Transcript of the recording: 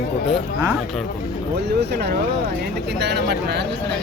అనుకుంటే మాట్లాడుకుంటున్నారు. వాళ్ళు చూస్తున్నారు, ఎందుకు ఇంతగానో మాట్లాడుతున్నారు చూస్తున్నారు.